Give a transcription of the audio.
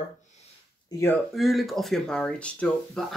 Je huwelijk of je marriage te.